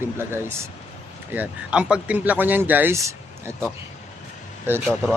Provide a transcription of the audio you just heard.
Timpla guys. Ayan. Ang pagtimpla ko niyan guys, ito. Ito, turuan.